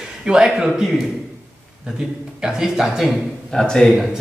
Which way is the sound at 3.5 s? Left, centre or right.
Centre.